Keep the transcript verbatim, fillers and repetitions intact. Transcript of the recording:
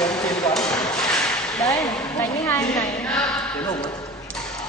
Đấy, đánh với hai này. Tiến Hùng.